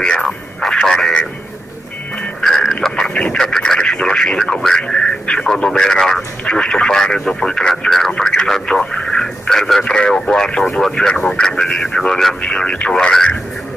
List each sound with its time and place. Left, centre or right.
0.0 s music: centre
2.4 s music: centre
2.8 s radio: centre
4.8 s speech: centre
12.4 s speech: centre